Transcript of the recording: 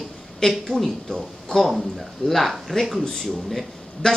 è punito con la reclusione da